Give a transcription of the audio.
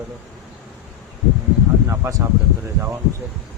આજના પાછા આપણે ઘરે જવાનું છે.